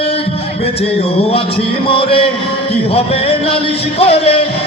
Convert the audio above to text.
বেঁচেও আছি মরে, কি হবে নালিশ করে?